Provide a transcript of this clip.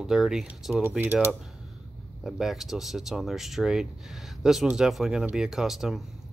Dirty, it's a little beat up. That back still sits on there straight. This one's definitely going to be a custom.